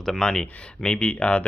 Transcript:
The money. Maybe.